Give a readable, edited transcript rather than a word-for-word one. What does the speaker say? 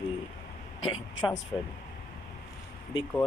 be transferred because.